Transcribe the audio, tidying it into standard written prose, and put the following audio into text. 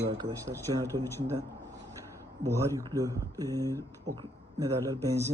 Arkadaşlar. Jeneratörün içinden buhar yüklü ne derler, benzin.